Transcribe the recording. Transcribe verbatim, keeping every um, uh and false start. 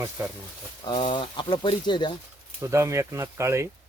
नमस्कार नमस्कार. अ, आपला परिचय द्या. सुदाम एकनाथ काळे.